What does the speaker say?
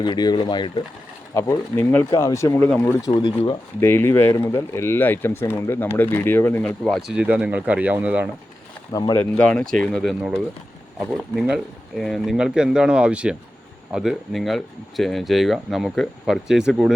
വീഡിയോകളുമായിട്ട്. അപ്പോൾ നിങ്ങൾക്ക് ആവശ്യമുള്ളത് നമ്മളോട് ചോദിക്കുക. ഡെയിലി വെയർ മുതൽ എല്ലാ ഐറ്റംസും ഉണ്ട്. നമ്മുടെ വീഡിയോകൾ നിങ്ങൾക്ക് വാച്ച് ചെയ്താൽ നിങ്ങൾക്ക് അറിയാവുന്നതാണ് നമ്മൾ എന്താണ് ചെയ്യുന്നത് എന്നുള്ളത്. അപ്പോൾ നിങ്ങൾക്ക് എന്താണോ ആവശ്യം അത് നിങ്ങൾ ചെയ്യുക. നമുക്ക് പർച്ചേസ് കൂടുതൽ.